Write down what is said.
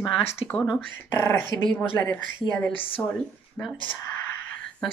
Ástico, ¿no? Recibimos la energía del sol, ¿no?